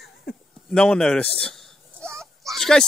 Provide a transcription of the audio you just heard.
No one noticed. Did you guys